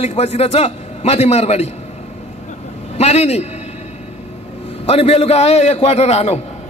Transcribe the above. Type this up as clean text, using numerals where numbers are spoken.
बसिरहेछ माथि मारवाडी माथि नि। अनि बेलुका आयो एक क्वार्टर हानौ।